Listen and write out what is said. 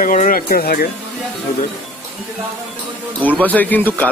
একটা থাকে ওদের। পূর্বাশায় কিন্তু।